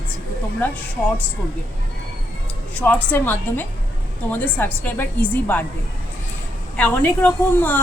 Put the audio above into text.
তো তোমরা শর্টস করবে, শর্টসের মাধ্যমে তোমাদের সাবস্ক্রাইবার ইজি বাড়বে। অনেক রকম।